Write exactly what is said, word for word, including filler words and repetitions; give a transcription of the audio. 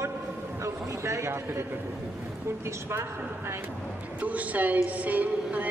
Auf die Leidenden und die Schwachen ein. Tu sei sempre.